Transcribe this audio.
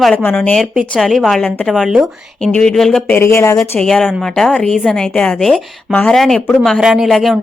వాళ్ళకి మనం నేర్పించాలి, వాళ్ళంతట వాళ్ళు ఇండివిజువల్గా పెరిగేలాగా చేయాలన్నమాట. రీజన్ అయితే అదే. మహారాణి ఎప్పుడు మహారాణిలాగే.